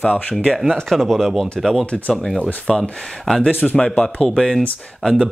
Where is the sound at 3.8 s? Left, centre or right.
Left.